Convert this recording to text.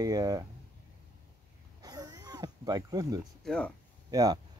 Bij Klundert. Ja. Ja.